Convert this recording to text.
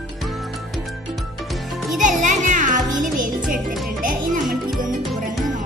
ഇതെല്ലാം ഞാൻ ആവിയിൽ വേവിച്ചെടുത്തിട്ടുണ്ട്. ഇനി നമ്മൾക്ക് ഇതൊന്ന് തുറന്ന്.